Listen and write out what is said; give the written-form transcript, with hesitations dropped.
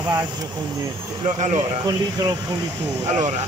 Lavaggio con l'idropulitura. Allora,